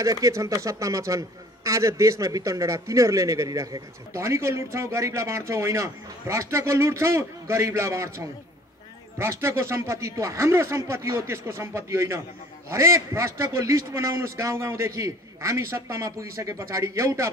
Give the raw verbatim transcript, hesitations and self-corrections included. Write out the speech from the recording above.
आज के छन् त सत्तामा छन्, आज देशमा वितण्डा तिनीहरूले नै गरिराखेका छन्। धनीको लुट्छौँ गरिबलाई बाँड्छौँ होइन, भ्रष्टको लुट्छौँ गरिबलाई बाँड्छौँ। भ्रष्टको सम्पत्ति त्यो हाम्रो सम्पत्ति हो, त्यसको सम्पत्ति होइन। हरेक भ्रष्टको लिस्ट बनाउनुहोस् गाउँ गाउँदेखि। हामी सत्तामा पुगिसके पछाडि एउटा।